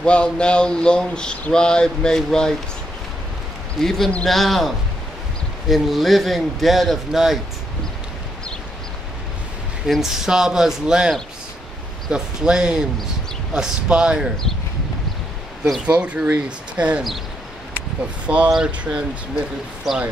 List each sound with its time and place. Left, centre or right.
0.0 s a sound: centre
3.8 s speech: centre
9.8 s speech: centre
15.8 s speech: centre
18.2 s speech: centre